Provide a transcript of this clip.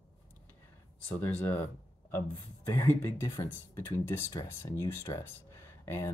So there's a very big difference between distress and eustress. And